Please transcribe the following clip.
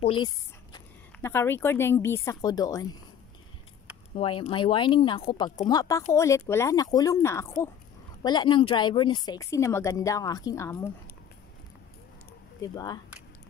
Pulis. Naka-record na yung visa ko doon. May warning na ako. Pag kumuha pa ako ulit, wala na, kulong na ako. Wala nang driver na sexy na maganda ang aking amo. 'Diba?